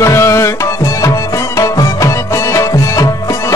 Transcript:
ہویا ہے۔